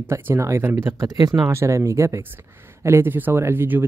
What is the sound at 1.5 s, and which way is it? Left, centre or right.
Speech, right.